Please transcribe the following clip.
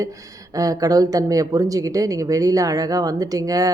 கடவுள் தன்மையை புரிஞ்சுக்கிட்டு நீங்கள் வெளியில் அழகாக வந்துட்டீங்க.